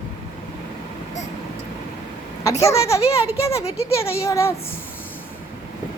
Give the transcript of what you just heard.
அடிக்காத கவி, அடிக்காத, வெட்டிட்டியா கையோட.